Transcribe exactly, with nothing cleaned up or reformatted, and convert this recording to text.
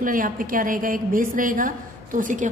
यहाँ पे क्या रहेगा, एक बेस रहेगा, तो उसी के।